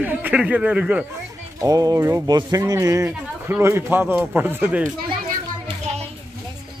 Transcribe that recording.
그렇게 되는 거야. 요 머스탱님이 클로이 father birthday.